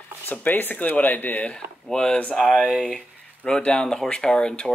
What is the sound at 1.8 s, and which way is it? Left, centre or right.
Speech, centre.